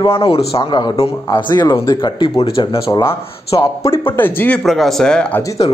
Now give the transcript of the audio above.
ஒரு சாங் ஆகட்டும் ரசிகர்களை வந்து கட்டி போட்டுச்சு அப்படின்னு சொல்லலாம். ஸோ அப்படிப்பட்ட ஜிவி பிரகாஷை அஜித்.